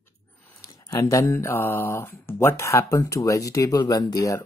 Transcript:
And then what happens to vegetable when they are